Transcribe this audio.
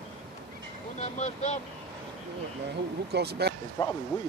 Wasn't that much better? Man, who coached the basketball? It's probably we.